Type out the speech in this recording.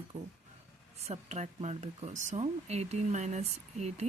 Subtract ಮಾಡಬೇಕು. So 18 minus 18.